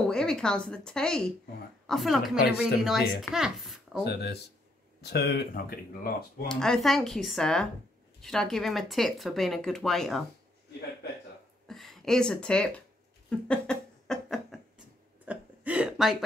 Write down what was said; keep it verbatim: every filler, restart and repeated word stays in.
Here he comes with the tea. Right, I feel like I'm in a really nice cafe. Oh. So there's two, and I'll get you the last one. Oh, thank you, sir. Should I give him a tip for being a good waiter? You had better. Here's a tip. Make